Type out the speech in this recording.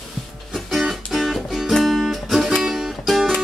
(no speech)